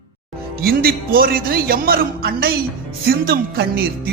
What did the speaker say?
இந்தி போரிது எம்மரும் அன்னை சிந்தும் கண்ணீர்.